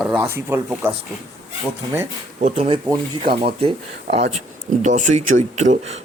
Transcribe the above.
রাশিফল প্রকাশ করি। প্রথমে পঞ্জিকা মতে আজ 10ই চৈত্র।